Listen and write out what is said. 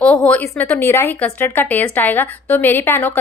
ओहो, इसमें तो नीरा ही कस्टर्ड का टेस्ट आएगा। तो मेरी बहनों,